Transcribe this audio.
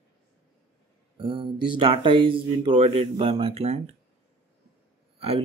This data is been provided by my client. I will